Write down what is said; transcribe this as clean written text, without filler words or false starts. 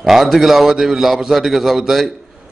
ఆర్థిక లావాదేవీలు లాభసాటిగా సాగుతాయి.